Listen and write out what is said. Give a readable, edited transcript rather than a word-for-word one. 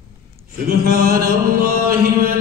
سبحان الله.